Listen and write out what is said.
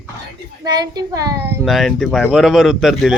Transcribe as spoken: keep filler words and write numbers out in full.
Ninety five. Ninety five, बरोबर उत्तर दिले.